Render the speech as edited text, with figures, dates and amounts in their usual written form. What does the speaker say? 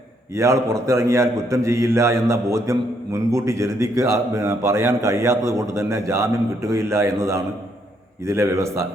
ഇയാൾ പുറത്തിറങ്ങിയാൽ കുറ്റം ചെയ്യില്ല എന്ന ബോധ്യം മുൻകൂട്ടി ജഡ്ജിക്ക് പറയാൻ കഴിയാത്തത് കൊണ്ട് തന്നെ ജാമ്യം കിട്ടുകയില്ല എന്നതാണ് ഇതിലെ വ്യവസ്ഥ.